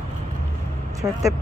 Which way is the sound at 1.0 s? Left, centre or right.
Centre.